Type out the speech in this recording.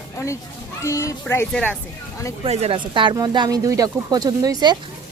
অনেকটি প্রাইজের আছে, অনেক প্রাইজের আছে। তার মধ্যে আমি দুইটা খুব পছন্দ হয়েছে।